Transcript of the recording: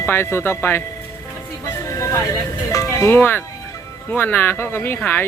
ไปสู่ต่อไป งวดหนาเขาก็มีขาย